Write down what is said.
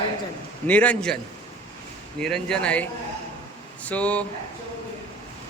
निरंजन, निरंजन आहे. सो.